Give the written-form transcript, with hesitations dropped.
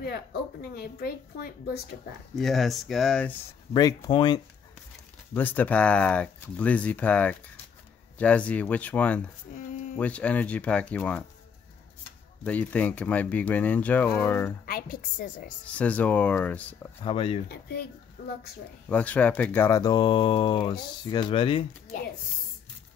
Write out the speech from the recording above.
We are opening a Breakpoint blister pack. Yes, guys. Breakpoint blister pack. Blizzy pack. Jazzy, which one? Which energy pack you want? That you think it might be Greninja or? I pick Scissors. Scissors. How about you? I pick Luxray. Luxray, I pick Gyarados. You guys ready? Yes.